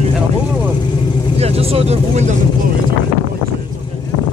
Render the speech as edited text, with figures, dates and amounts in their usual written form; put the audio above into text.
Yeah, just so the wind doesn't blow. It's already recording, so it's okay.